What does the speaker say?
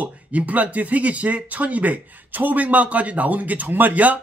임플란트 3개 시에 1200, 1500만원까지 나오는 게 정말이야?